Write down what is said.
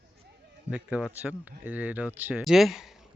দেখতে পাচ্ছেন, এই যে এটা হচ্ছে যে।